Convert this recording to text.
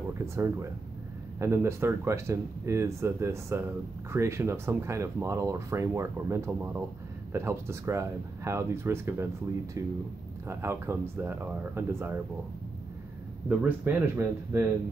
We're concerned with. And then this third question is this creation of some kind of model or framework or mental model that helps describe how these risk events lead to outcomes that are undesirable. The risk management then